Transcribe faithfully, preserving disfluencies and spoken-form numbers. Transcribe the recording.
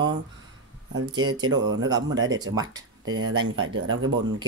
Chế, chế độ nước ấm ở đấy để rửa mặt thì đành phải rửa trong cái bồn.